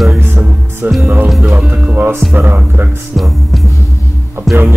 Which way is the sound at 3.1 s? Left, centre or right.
Centre.